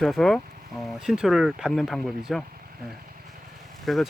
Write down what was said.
셔서 신초를 받는 방법이죠. 예. 그래서.